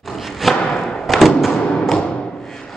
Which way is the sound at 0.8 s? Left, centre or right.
Centre.